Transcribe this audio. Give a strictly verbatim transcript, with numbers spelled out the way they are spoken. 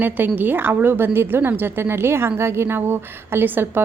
ತಂಗಿ ಅವಳು ಬಂದಿದ್ಲು ನಮ್ಮ ಜೊತೆಯಲ್ಲಿ. ಹಾಗಾಗಿ ನಾವು ಅಲ್ಲಿ ಸ್ವಲ್ಪ.